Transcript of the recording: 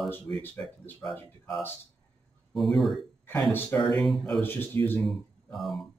We expected this project to cost. When we were kind of starting, I was just using